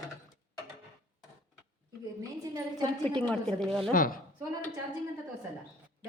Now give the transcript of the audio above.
ಈಗ main full fitting ಮಾಡ್ತಿರೋದು ಇವೆಲ್ಲ. ಹಾಂ. ಸೋಲಾರ್ ಚಾರ್ಜಿಂಗ್ ಅಂತ ತೋರ್ಸಲ್ಲ.